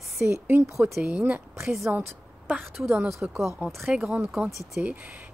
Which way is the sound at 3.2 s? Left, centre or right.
Centre.